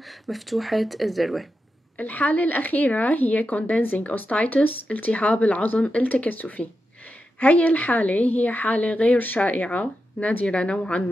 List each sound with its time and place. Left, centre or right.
0.0 s speech: centre
2.0 s a woman's voice: left